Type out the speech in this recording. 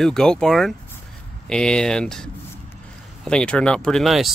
New goat barn, and I think it turned out pretty nice.